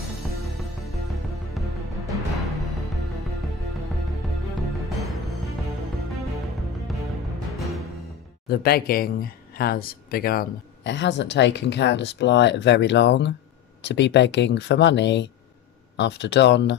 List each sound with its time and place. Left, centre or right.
1.6 s music: centre
4.8 s music: centre
7.5 s music: centre
8.5 s speech: left